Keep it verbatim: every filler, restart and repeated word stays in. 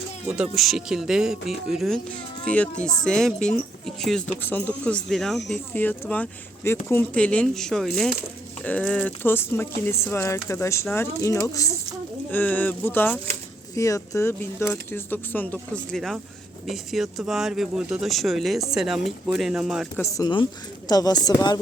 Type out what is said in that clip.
Bu da bu şekilde bir ürün. Fiyatı ise bin iki yüz doksan dokuz lira bir fiyatı var. Ve Kumtel'in şöyle e, tost makinesi var arkadaşlar. Inox. E, bu da fiyatı bin dört yüz doksan dokuz lira bir fiyatı var ve burada da şöyle seramik Borena markasının tavası var.